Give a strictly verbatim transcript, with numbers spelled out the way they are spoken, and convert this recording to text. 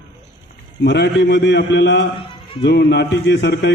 मराठीमध्ये आपल्याला जो नाटिकेसारखा.